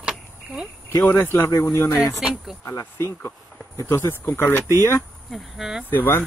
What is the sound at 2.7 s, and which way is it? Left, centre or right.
Speech, left.